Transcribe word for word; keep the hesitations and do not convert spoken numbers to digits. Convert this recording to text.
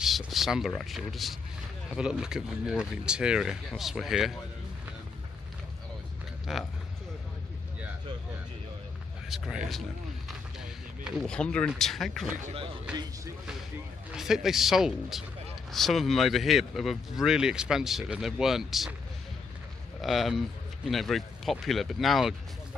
Samba actually. We'll just have a little look at more of the interior whilst we're here. Look at that. That's great, isn't it? Oh, Honda Integra. I think they sold some of them over here, but they were really expensive and they weren't, um, you know, very popular. But now